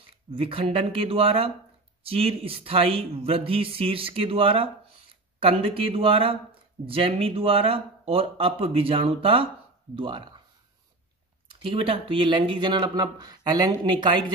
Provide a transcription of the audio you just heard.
विखंडन के द्वारा, चीर स्थायी वृद्धि शीर्ष के द्वारा, कंद के द्वारा, जैमी द्वारा और अपबीजाणुता द्वारा। ठीक है बेटा, तो ये लैंगिक जनन अपना नहीं कायिक।